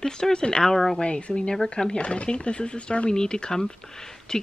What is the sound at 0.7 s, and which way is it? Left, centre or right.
Speech, centre.